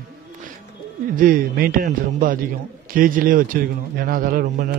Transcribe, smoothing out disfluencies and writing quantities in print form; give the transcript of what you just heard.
இது மெயின்டெனன்ஸ் ரொம்ப அதிகம். கேஜிலே வச்சுருக்கணும். ஏன்னா அதால் ரொம்ப.